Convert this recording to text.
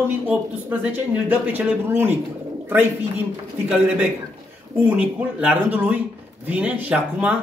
2018 ne-l dă pe celebrul Unicul, trei fii din fiica lui Rebecca. Unicul, la rândul lui, vine și acum